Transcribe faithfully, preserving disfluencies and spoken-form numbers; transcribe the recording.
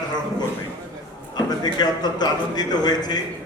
ধারণ করবে। আমরা দেখে অত্যন্ত আনন্দিত হয়েছি।